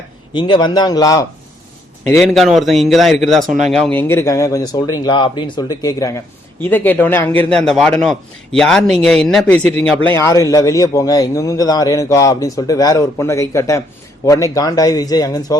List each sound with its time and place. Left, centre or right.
0.3 s a man's voice: centre
2.1 s a man's voice: centre